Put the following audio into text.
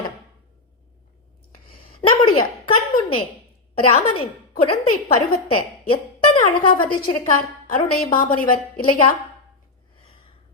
நம்முடைய கண் முன்னே ராமனின் குழந்தை பருவத்தை எத்தனை அழகா வர்ணிச்சிருக்கார் அருணை மாமுனிவர், இல்லையா?